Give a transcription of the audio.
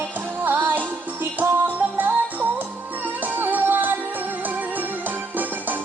ขายที่คลองดำเนินทุก วัน